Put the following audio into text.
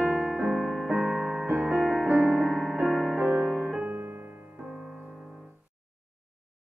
(no speech)